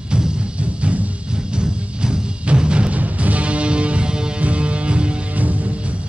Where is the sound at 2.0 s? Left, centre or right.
Right.